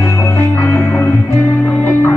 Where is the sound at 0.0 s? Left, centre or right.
Left.